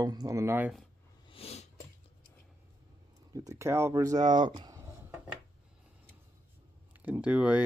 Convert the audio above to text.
On the knife. Get the calipers out. Can do a